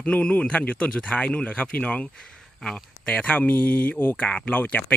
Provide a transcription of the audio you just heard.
นู่นท่านอยู่ต้นสุดท้ายนู่นแหละครับพี่น้อง เอาแต่ถ้ามีโอกาสเราจะไป